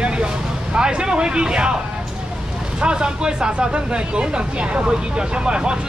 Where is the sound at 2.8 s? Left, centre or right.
Right.